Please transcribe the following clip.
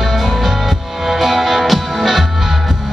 (no speech)